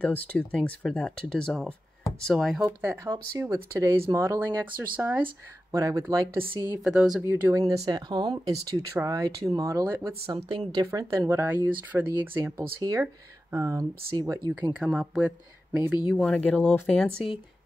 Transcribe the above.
Those two things for that to dissolve. So I hope that helps you with today's modeling exercise. What I would like to see for those of you doing this at home is to try to model it with something different than what I used for the examples here. See what you can come up with. Maybe you want to get a little fancy.